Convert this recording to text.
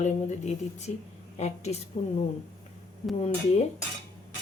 জলের মধ্যে দিয়ে দিচ্ছি 1 স্পুন নুন। নুন দিয়ে।